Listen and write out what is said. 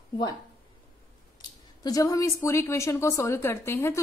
1। तो जब हम इस पूरी इक्वेशन को सोल्व करते हैं तो